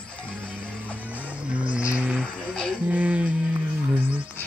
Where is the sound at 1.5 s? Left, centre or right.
Right.